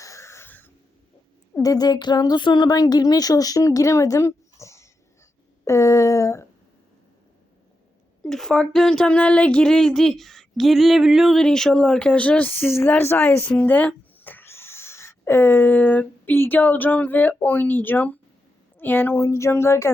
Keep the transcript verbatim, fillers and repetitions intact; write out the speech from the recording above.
Dedi ekranda. Sonra ben girmeye çalıştım, giremedim. Ee, farklı yöntemlerle girildi. Girilebiliyordur inşallah arkadaşlar. Sizler sayesinde ee, bilgi alacağım ve oynayacağım. Yani oynayacağım derken.